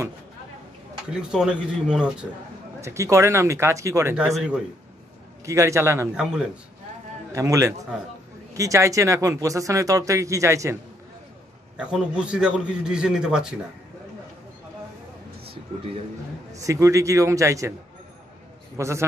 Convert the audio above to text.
Feelings তো অনেক কিছুই মনে হচ্ছে। আচ্ছা, কি করেন আপনি? কাজ কি করেন? ড্রাইভারি করি। কি গাড়ি চালান আপনি? অ্যাম্বুলেন্স। অ্যাম্বুলেন্স। হ্যাঁ। কি চাইছেন এখন প্রশাসনের তরফ থেকে, কি চাইছেন? এখন উপস্থিত এখন কিছু ডিসিশন নিতে পারছি না। সিকিউরিটি কীরকম চাইছেন প্রশাসন?